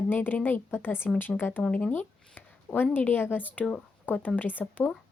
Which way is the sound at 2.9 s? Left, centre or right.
Left.